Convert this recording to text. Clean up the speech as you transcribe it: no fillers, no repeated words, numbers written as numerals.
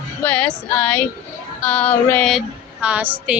West ay red state.